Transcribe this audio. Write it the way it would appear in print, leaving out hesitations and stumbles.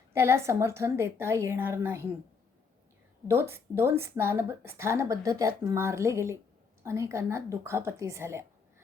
त्याला समर्थन देता येणार नाही. दोन स्थानबद्ध त्यात मारले गेले. अनेकांना दुखापती झाल्या.